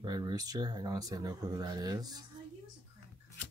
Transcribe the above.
Red Rooster. I honestly have no clue who that is.